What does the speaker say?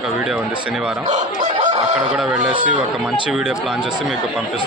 Video ఉంది శనివారం. అక్కడ కూడా వెళ్ళేసి ఒక మంచి వీడియో ప్లాన్ చేసి మీకు పంపిస్తాను.